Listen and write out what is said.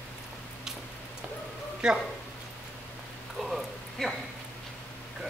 Heel. Good. Heel. Good.